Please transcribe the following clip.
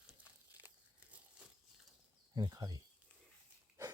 얘는 가위.